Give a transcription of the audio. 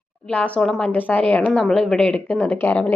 ഗ്ലാസോളം പഞ്ചസാരയാണ് നമ്മൾ ഇവിടെ എടുക്കുന്നത്. കാരമൽ.